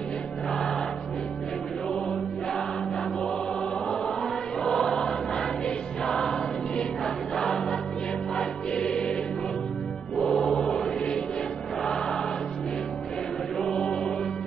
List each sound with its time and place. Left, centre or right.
4.7 s choir: centre
7.3 s choir: centre
8.4 s music: left
11.8 s choir: centre